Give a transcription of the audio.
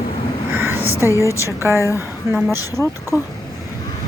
Стою, чекаю на маршрутку.